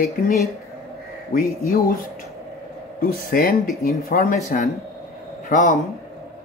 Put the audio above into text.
Technique we used to send information from